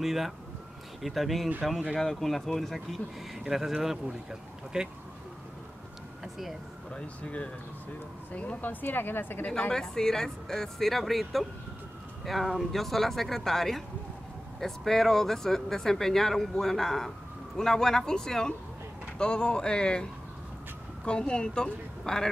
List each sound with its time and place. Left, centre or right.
0.0 s speech: centre
3.4 s speech: centre
6.2 s vehicle: centre
6.9 s speech: left
9.6 s speech: centre